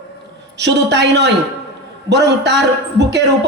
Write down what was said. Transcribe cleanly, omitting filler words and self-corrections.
শুধু তাই নয়, বরং তার বুকের উপর।